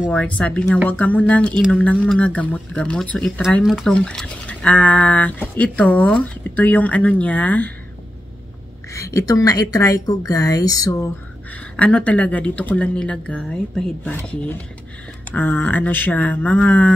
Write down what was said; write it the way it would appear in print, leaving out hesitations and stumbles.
Work, sabi niya, huwag ka munang inom ng mga gamot-gamot. So, itry mo tong, ito yung ano niya. Itong na-try ko, guys. So, ano talaga, dito ko lang nilagay, pahid-pahid. Ano siya, mga